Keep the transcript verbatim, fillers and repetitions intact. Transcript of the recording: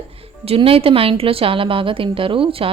జున్ను అయితే మా ఇంట్లో చాలా బాగా తింటారు. చాలా.